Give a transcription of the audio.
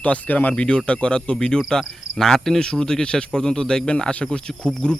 আজকের আমার ভিডিওটা করা। তো ভিডিওটা না টেনে শুরু থেকে শেষ পর্যন্ত দেখবেন, আশা করছি খুব গুরুত্ব।